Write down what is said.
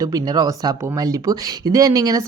പിന്നെ റോസാപ്പൂ, മല്ലിപ്പൂ, ഇത് തന്നെ ഇങ്ങനെ.